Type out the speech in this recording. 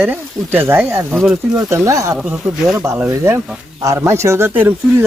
উঠে যায় আর জীবনে চুরি করতাম না, আত্মসত্য দিয়ে ভালো হয়ে যায়। আর মানুষের যাতে এরকম চুরি।